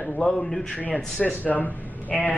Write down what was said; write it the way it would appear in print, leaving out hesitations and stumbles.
Low nutrient system, and